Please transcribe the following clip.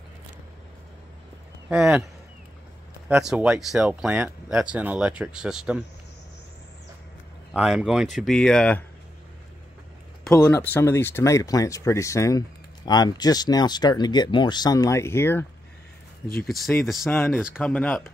And that's a whitesell plant. That's an electric system. I am going to be pulling up some of these tomato plants pretty soon. I'm just now starting to get more sunlight here. As you can see, the sun is coming up.